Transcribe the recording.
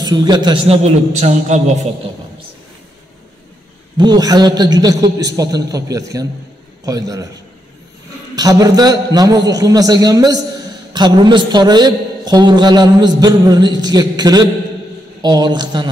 Suvga tashna bo'lib chanqab vafot topamiz. Bu hayotda juda ko'p isbotini topayotgan qoidalar. Qabrda namoz o'qimas ekanmiz, qabrimiz torayib, qovurg'alarimiz bir-birini ichiga kirib, og'riqdan.